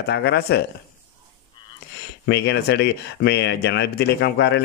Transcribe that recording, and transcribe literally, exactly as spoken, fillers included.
කතා කරා සර්. මේ ගැන සර්ට මේ ජනාධිපති ලේකම් කාර්යාලය.